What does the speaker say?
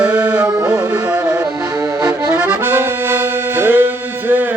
Ormancı. Kimse.